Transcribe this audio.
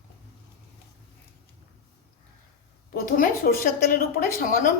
প্রথমে সর্ষের তেলের উপরে সামান্য।